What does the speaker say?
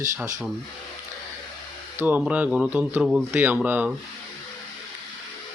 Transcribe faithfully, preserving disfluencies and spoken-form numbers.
শাসন। তো আমরা গণতন্ত্র বলতে আমরা।